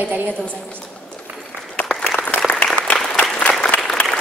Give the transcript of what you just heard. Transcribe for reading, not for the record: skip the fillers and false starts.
いてありがとうございました。